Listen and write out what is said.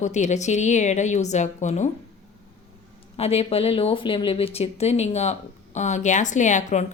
ತೀರ ಚಿರಿಯ ಎಡ ಯೂಸ್ ಹಾಕೋನು. അതേപോലെ ಲೋ ಫ್ಲೇಮ್ಲಿ ಬಿಚ್ಚಿತ್ತು ನಿಂಗ ಗ್ಯಾಸ್ಲೆ ಹಾಕ್ರೋಂಡು.